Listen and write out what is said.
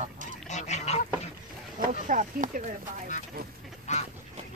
Oh crap, he's getting ready to bite.